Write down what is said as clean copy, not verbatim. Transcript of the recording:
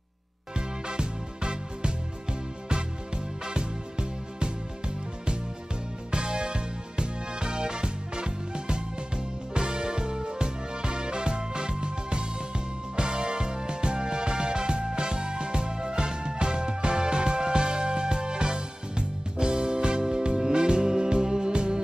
(no speech)